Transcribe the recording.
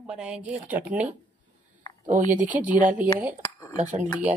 बनाएंगे चटनी। तो ये देखिए जीरा लिया है, लहसुन लिया।